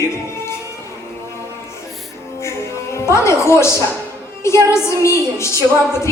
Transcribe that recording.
Пане Гоша, я розумію, що вам потрібно.